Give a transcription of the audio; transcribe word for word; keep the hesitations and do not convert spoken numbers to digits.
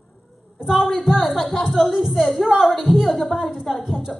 It's already done. It's like Pastor Elise says, you're already healed. Your body just gotta catch up.